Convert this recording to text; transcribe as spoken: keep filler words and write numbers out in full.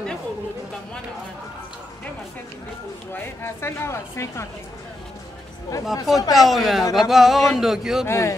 Nde koluka mwana wana nde Masasi nde kozwa ye, asali awa cinq ans te. Bapota oyo baba oyo ndoki oyo boye.